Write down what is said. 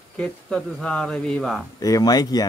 කෙත්වතු සාර වේවා. එහෙමයි කියන්නේ.